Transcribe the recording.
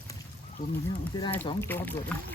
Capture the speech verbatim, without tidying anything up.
ผมมีพี่น้องเสียดายสองตัวครับโดด